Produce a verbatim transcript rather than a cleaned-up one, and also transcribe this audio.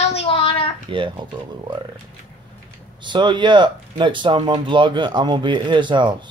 Holy water. Yeah, holy water. So yeah, next time I'm vlogging, I'm gonna be at his house.